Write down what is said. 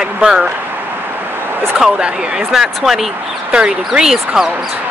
Like, burr. It's cold out here. It's not 20, 30 degrees cold.